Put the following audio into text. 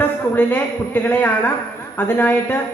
സ്കൂളിലെ കുട്ടികളെയാണ്. അതിനായിട്ട്.